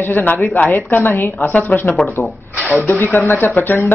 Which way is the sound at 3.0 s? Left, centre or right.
Left.